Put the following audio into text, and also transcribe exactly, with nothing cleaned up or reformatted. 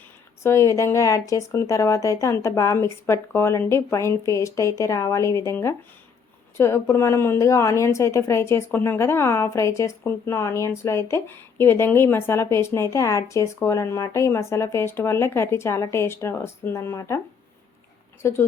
So ఈ విధంగా add చేసుకున్న తర్వాత అయితే అంత బాగా మిక్స్ పట్టుకోవాలండి. పైన పేస్ట్ అయితే రావాలి ఈ విధంగా. సో ఇప్పుడు మనం ముందుగా ఆనియన్స్ అయితే ఫ్రై చేసుకుంటున్నాం కదా, ఆ ఫ్రై చేసుకుంటున్న ఆనియన్స్లో అయితే ఈ విధంగా ఈ మసాలా పేస్ట్ని అయితే యాడ్ చేసుకోవాలన్నమాట. ఈ మసాలా పేస్ట్ వల్ల కర్రీ చాలా టేస్ట్ వస్తుందన్నమాట. సో చూ.